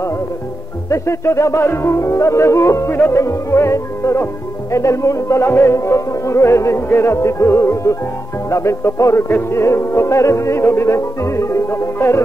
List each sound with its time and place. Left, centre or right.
0.8 s music: left